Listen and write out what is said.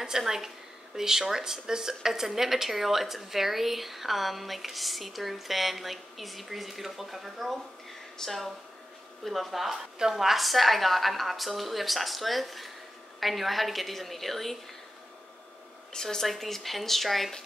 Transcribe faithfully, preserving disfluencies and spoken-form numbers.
And like these shorts, this it's a knit material. It's very um, like see-through, thin, like easy breezy, beautiful cover girl. So we love that. The last set I got, I'm absolutely obsessed with. I knew I had to get these immediately. So it's like these pinstripe